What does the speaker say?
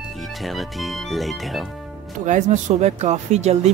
Eternity later. तो guys मैं सुबह काफ़ी जल्दी।